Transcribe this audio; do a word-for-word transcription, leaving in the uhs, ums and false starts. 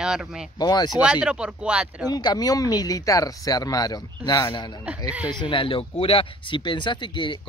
Enorme. Vamos a decirlo así. cuatro por cuatro. Un camión militar se armaron. No, no, no, no. Esto es una locura. Si pensaste que